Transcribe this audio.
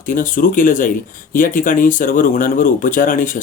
ताकदीनं सुरू केलं जाईल. या ठिकाणी सर्व रुग्णांवर उपचार आणि